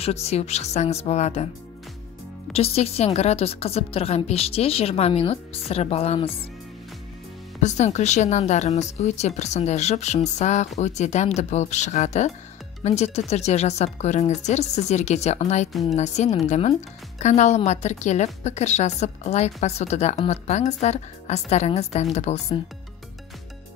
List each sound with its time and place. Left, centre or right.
0.0 s a woman's voice: left
2.5 s a woman's voice: left
7.6 s a woman's voice: left
15.7 s a woman's voice: centre
16.0 s a woman's voice: left